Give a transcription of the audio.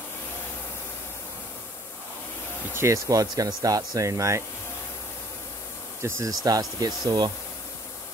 Your cheer squad's going to start soon, mate. Just as it starts to get sore.